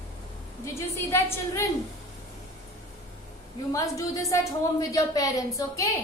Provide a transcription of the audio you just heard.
Did you see that, children? You must do this at home with your parents, okay?